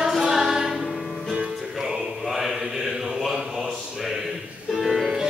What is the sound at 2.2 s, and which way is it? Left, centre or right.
Mantra, centre.